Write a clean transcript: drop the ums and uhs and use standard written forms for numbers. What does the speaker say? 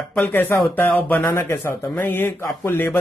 Apple कैसा होता है और बनाना कैसा होता है। मैं ये आपको लेबल।